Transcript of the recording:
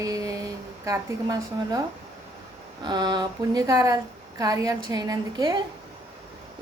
ఈ కార్తీక మాసంలో పుణ్యకార్యాలు చేయనందుకే.